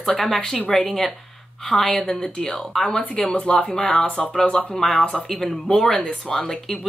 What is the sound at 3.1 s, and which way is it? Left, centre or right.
A woman's voice, left.